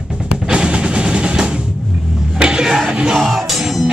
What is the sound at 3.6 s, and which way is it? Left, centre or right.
Music, centre.